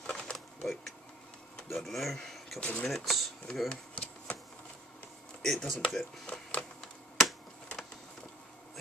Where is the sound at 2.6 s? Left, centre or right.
Left.